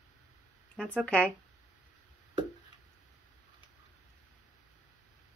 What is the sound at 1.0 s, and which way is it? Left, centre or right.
Speech, centre.